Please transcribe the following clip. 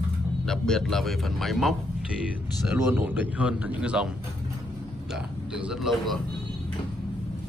Đặc biệt là về phần máy móc thì sẽ luôn ổn định hơn là những cái dòng đã từ rất lâu rồi.